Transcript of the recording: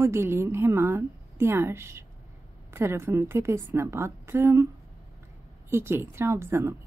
Modelin hemen diğer tarafının tepesine battım. İkili trabzanımı